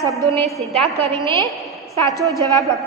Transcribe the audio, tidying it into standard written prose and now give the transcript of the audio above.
શબ્દોને સીધા કરીને સાચો જવાબ.